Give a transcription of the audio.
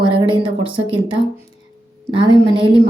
ಹೊರಗಡೆಯಿಂದ ಕೊಡಿಸೋಕ್ಕಿಂತ ನಾವೇ ಮನೆಯಲ್ಲಿ.